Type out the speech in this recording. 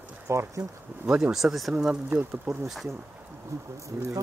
Паркинг. Владимир, с этой стороны надо делать подпорную стену. Или